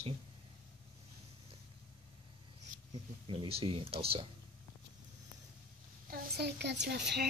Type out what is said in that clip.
Let me see Elsa. Elsa goes with her.